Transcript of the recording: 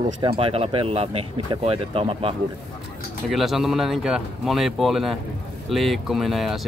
Puolustajan paikalla pelaat, niin mitkä koet, että omat vahvuudet? No kyllä se on tommonen niinkö monipuolinen liikkuminen ja.